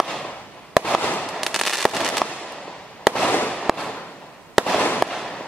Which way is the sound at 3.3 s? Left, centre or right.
Left.